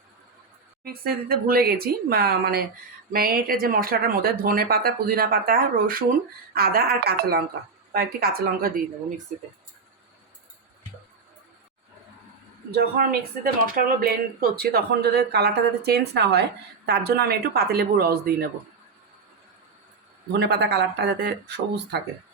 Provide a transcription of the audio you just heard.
মিক্সিতে দিতে ভুলে গেছি, মানে ম্যারিনেটের যে মশলাটার মধ্যে ধনে পাতা, পুদিনা পাতা, রসুন, আদা আর কাঁচা লঙ্কা, কয়েকটি কাঁচা লঙ্কা দিয়ে দেবো মিক্সিতে। যখন মিক্সিতে মশলাগুলো ব্লেন্ড করছি তখন যাতে কালারটা যাতে চেঞ্জ না হয় তার জন্য আমি একটু পাতিলেবুর রস দিয়ে নেব, ধনে পাতা কালারটা যাতে সবুজ থাকে।